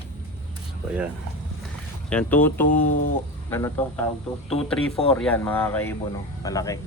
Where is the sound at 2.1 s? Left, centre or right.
Centre.